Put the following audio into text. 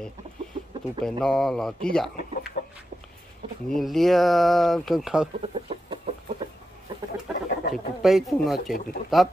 Tus pem no los tib yam, nws liab khawb khawb. Ces kuv peb tug no ces tab.